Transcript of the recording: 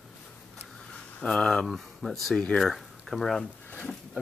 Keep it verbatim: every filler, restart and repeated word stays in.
Um, let's see here. Come around.